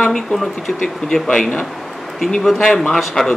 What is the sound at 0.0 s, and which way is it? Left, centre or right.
Speech, centre.